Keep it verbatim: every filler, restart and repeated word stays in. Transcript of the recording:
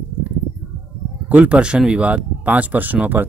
कुल प्रश्न विवाद पांच प्रश्नों पर।